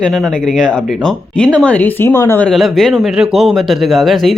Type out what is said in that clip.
என்ன நினைக்கிறீங்க அப்படின்னும், இந்த மாதிரி சீமான் அவர்களை வேணுமென்றே கோபம் ஏத்துறதுக்காக செய்தி